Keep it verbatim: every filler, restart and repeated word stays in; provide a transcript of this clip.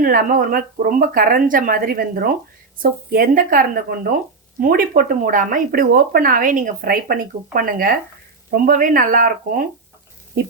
இல்லாமல் ஒரு மாதிரி ரொம்ப கரைஞ்ச மாதிரி வெந்துடும். ஸோ எந்த காரணத்தை கொண்டும் மூடி போட்டு மூடாமல் இப்படி ஓப்பனாகவே நீங்கள் ஃப்ரை பண்ணி குக் பண்ணுங்கள், ரொம்பவே நல்லாயிருக்கும்.